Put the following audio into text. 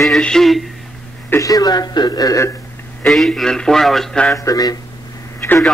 If she left at 8 and then 4 hours passed, I mean, she could have